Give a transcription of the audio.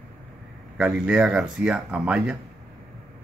Galilea García Amaya.